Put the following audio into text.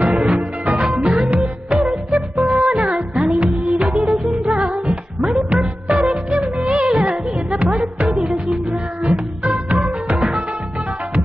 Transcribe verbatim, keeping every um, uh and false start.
நான் நித்திரைக்கு போனால் தலை நீவி விடுகின்றாய், மணி பத்தரைக்கு மேல என்ன படுத்தி விடுகின்றாய்.